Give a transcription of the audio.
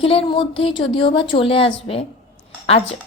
বিকেলের মধ্যেই যদিও বা চলে আসবে। আজ।